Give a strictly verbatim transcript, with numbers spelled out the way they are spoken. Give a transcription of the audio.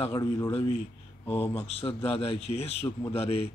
غړوي لوړوي. او مقصد دا دی چې هیڅوک مو دارې.